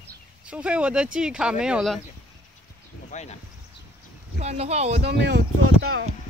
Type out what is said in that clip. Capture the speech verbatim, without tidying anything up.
除非我的记忆卡没有了，我帮你拿。不然的话我都没有做到。